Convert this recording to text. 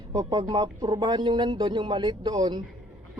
O pag maaprubahan yung nandun, yung maliit doon,